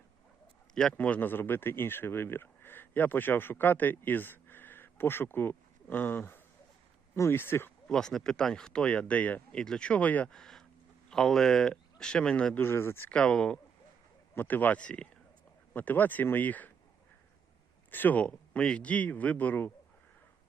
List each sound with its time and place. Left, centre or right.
0.7 s a man's voice: centre
0.9 s speech: centre
7.9 s speech: centre
10.3 s a sound: centre
11.1 s speech: centre
12.5 s speech: left
13.1 s speech: centre
14.3 s speech: left
17.9 s speech: left